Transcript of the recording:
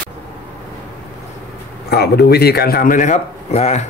มาดูวิธีการทำเลยนะครับนะ